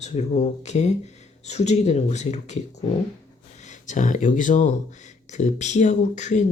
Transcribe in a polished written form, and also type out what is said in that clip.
그래서 이렇게 수직이 되는 곳에 이렇게 있고, 자, 여기서 그 P하고 Q의